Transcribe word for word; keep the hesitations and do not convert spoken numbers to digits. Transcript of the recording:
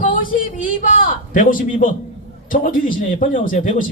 오십이 번. 백오십이 번. 저 뒤 계시네. 빨리 나오세요. 백오십.